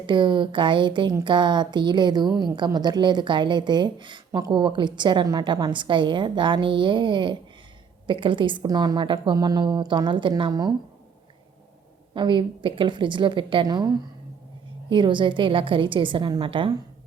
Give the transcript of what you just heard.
కాయ అయితే ఇంకా తీయలేదు, ఇంకా ముదరలేదు కాయలు అయితే. మాకు ఒకరు ఇచ్చారనమాట పనసకాయ, దానియే పిక్కలు తీసుకున్నాం అనమాట. మొన్న తొనలు తిన్నాము, అవి పిక్కలు ఫ్రిడ్జ్లో పెట్టాను. ఈరోజైతే ఇలా కర్రీ చేశాను అనమాట.